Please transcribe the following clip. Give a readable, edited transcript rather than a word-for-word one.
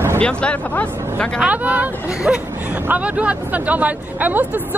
Wir haben es leider verpasst. Danke, Aber du hattest dann doch, weil er musste so